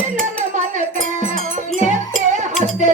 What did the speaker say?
ನನ್ನ ಮನಕ. ನೆತ್ತೆ ಹತ್ತೆ.